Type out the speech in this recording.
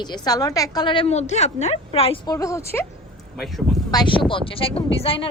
এই যে সালোয়ারটা এক কালারের মধ্যে, আপনার প্রাইস পড়বে হচ্ছে 2250। 2250, একদম ডিজাইনার।